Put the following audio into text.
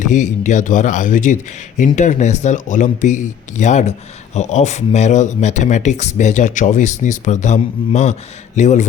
India દ્વારા આયોજિત international Olympiad of mathematics 2024ની સ્પર્ધામાં લેવલ.